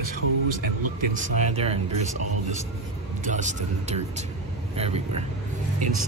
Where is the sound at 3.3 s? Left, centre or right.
Right.